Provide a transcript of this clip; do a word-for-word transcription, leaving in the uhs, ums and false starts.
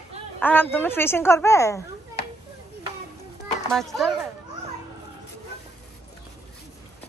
আরাম, তুমি ফিশিং করবে? মাছ ধরবে?